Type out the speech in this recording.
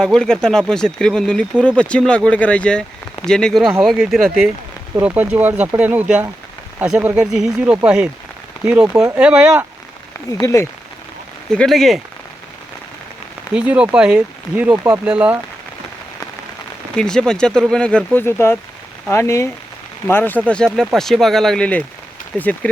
लागवड करताना आपण शेतकरी बंधूंनी पूर्व पश्चिम लागवड करायची आहे, जेणेकरून हवा खेळती राहते, रोपांची वाढ झपाट्यानं होत्या. अशा प्रकारची ही जी रोपं आहेत, ही रोपं, ए भैया, इकडले इकडले घे. ही जी रोपं आहेत, ही रोपं आपल्याला 375 रुपयाने घरपोच होतात आणि महाराष्ट्रात अशा आपल्या 500 बागा लागलेल्या आहेत. ते शेतकरी.